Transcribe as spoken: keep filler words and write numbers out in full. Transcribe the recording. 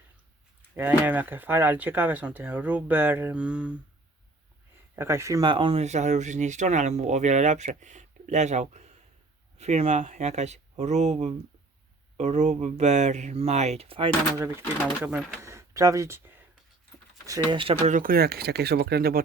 Ja nie wiem, jakie fajne, ale ciekawe są te Rubber. Mm, jakaś firma, on jest trochę już zniszczony, ale był o wiele lepszy. Leżał. Firma jakaś Rub, Rubbermaid. Fajna może być firma, musiałbym sprawdzić, czy jeszcze produkują jakieś takie śrubokręty, bo